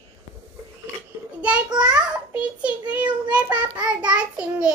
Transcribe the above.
इधर को आओ, पीछे गए हो गए पापा डांसेंगे।